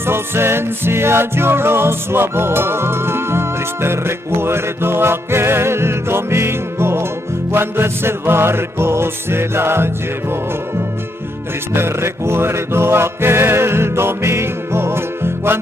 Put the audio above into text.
Su ausencia lloró su amor. Triste recuerdo aquel domingo cuando ese barco se la llevó. Triste recuerdo aquel domingo cuando